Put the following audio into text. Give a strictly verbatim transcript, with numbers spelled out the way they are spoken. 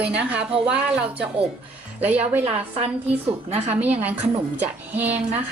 นะคะ เพราะว่าเราจะอบระยะเวลาสั้นที่สุดนะคะ ไม่อย่างนั้นขนมจะแห้งนะคะ